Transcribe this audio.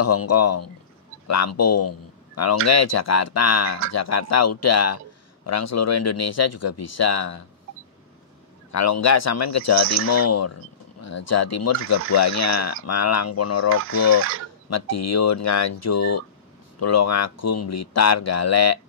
Hong Kong, Lampung. Kalau enggak ya Jakarta. Jakarta udah. Orang seluruh Indonesia juga bisa. Kalau enggak sampean ke Jawa Timur. Nah, Jawa Timur juga banyak. Malang, Ponorogo, Madiun, Nganjuk, Tulungagung, Blitar, Galek.